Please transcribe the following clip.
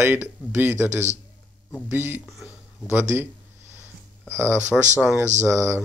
Side B, that is B Vaddi. First song is.